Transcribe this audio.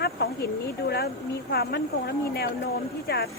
าพของหินนี้ดูแล้วมีความมั่นคงและมีแนวโน้มที่จะ